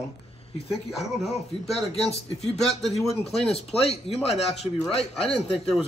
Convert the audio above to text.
You think, I don't know, if you bet that he wouldn't clean his plate, you might actually be right. I didn't think there was